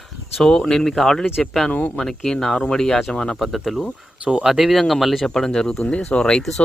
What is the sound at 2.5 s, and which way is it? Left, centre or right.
Speech, centre.